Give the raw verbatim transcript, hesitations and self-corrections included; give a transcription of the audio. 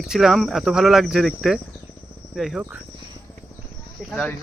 দেখছিলাম, এত ভালো লাগছে দেখতে। যাই হোক।